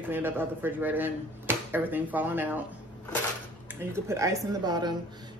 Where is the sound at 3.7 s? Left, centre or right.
Centre.